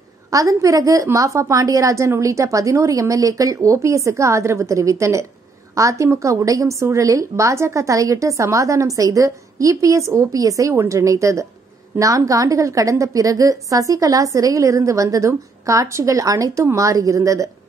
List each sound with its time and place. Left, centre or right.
0.3 s a woman's voice: right
11.9 s a woman's voice: right
12.3 s a woman's voice: right